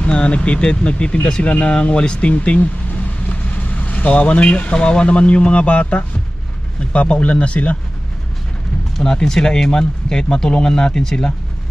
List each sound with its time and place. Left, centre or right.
0.0 s speech: left
8.9 s speech: centre